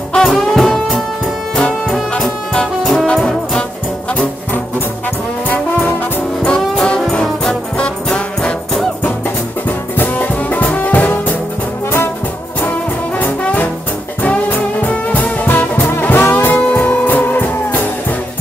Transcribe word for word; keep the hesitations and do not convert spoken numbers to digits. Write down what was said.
(no speech)